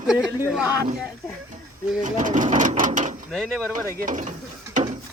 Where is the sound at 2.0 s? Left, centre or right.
Right.